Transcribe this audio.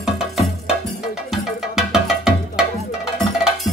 (no speech)